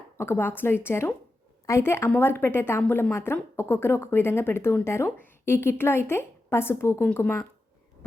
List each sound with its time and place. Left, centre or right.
0.2 s a woman's voice: left
2.1 s a woman's voice: left
7.0 s a woman's voice: left